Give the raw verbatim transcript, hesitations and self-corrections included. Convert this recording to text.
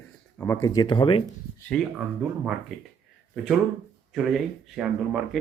আমাকে যেতে হবে সেই আন্দুল মার্কেট। তো চলুন চলে যাই সেই আন্দুল মার্কেট।